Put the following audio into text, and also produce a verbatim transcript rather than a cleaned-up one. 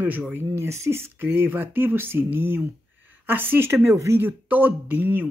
Meu joinha, se inscreva, ativa o sininho, assista meu vídeo todinho.